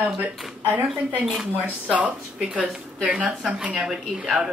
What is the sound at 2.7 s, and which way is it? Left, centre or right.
Speech, right.